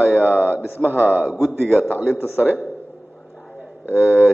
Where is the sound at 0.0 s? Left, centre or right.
Right.